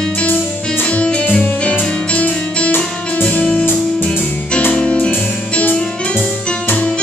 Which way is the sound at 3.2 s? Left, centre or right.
Left.